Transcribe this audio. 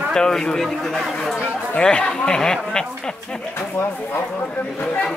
Douluhl.